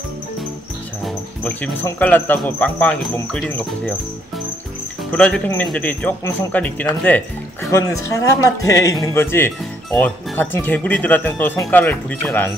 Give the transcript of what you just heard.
자, 뭐 지금 성깔 났다고 빵빵하게 몸 불리는 거 보세요. 브라질 팩맨들이 조금 성깔이 있긴 한데 그거는 사람한테 있는 거지 같은 개구리들한테는 또 성깔을 부리진.